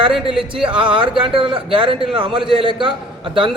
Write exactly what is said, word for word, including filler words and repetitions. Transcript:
గ్యారెంటీలు ఇచ్చి ఆ ఆరు గ్యారెంటీల గ్యారెంటీలను అమలు చేయలేక దందా.